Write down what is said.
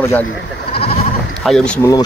عليه. حاجة بسم الله ما.